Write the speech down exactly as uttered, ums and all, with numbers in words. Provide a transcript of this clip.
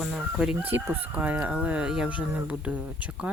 Воно корінці пускає, але я вже не буду чекати.